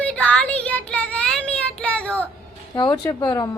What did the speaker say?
Doll ఇయ్యట్లేదు, ఏమి ఇయ్యట్లేదు. ఎవరు చెప్పారమ్మా?